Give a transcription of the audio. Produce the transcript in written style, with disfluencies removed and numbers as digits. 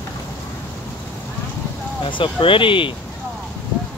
That's so pretty.